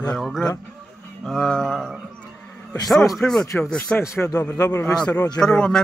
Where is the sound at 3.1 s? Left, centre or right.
Centre.